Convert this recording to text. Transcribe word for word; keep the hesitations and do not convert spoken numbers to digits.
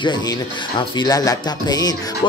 Drain and feel a lot of pain. But